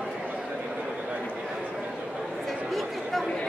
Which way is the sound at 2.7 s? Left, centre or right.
Centre.